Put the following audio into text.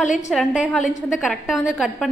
Inch 2.25 inch வந்து கரெக்டாக வந்து கட் பண்ணி.